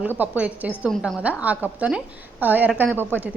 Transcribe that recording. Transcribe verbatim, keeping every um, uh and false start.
పప్పు చేస్తూ ఉంటాం కదా, ఆ కప్తోనే ఎర్రకందిపప్పు అయితే.